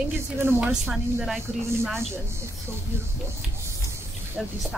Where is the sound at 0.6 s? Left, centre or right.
Centre.